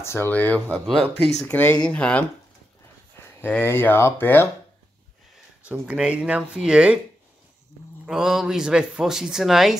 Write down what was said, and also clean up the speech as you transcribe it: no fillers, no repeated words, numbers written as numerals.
Lou, a little piece of Canadian ham. Here you are, Bill. Some Canadian ham for you. Oh, he's a bit fussy tonight.